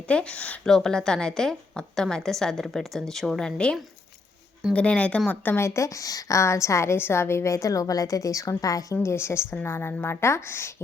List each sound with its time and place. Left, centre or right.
0.1 s a woman's voice: centre
5.5 s a woman's voice: left
9.0 s a woman's voice: left